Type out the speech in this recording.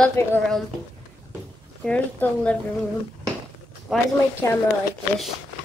Living room. Here's the living room. Why is my camera like this?